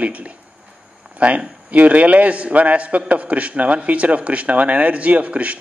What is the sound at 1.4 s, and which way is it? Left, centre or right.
A man's voice, right.